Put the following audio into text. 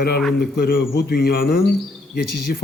Yararlandıkları bu dünyanın geçici.